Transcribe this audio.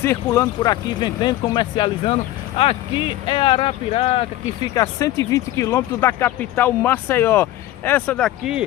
Circulando por aqui, vendendo, comercializando. Aqui é Arapiraca, que fica a 120 quilômetros da capital Maceió. Essa daqui